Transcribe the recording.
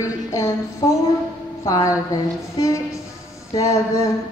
And 4, 5 and 6, 7.